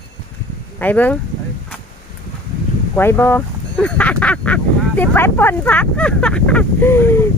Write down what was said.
ไปเบิ้ง ไหวบ่ สิไปป่นผัก